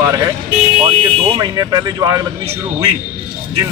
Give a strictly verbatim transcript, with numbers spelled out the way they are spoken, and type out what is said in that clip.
है और ये दो महीने पहले जो आग लगनी शुरू हुई, जिन।